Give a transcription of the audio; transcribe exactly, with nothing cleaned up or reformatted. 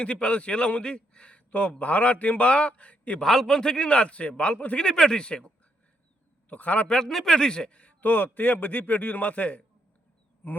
પહેલાં છેલ્લા સુધી તો ભારા ટીંબા એ ભાલ પંથકની નાચ છે, ભાલ પંથકની પેઢી છે, તો ખારા પેટની પેઢી છે. તો તે બધી પેઢીઓ માથે.